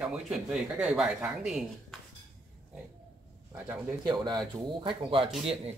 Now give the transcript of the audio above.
Cháu mới chuyển về cách đây vài tháng thì đấy, và cháu cũng giới thiệu là chú khách hôm qua chú điện.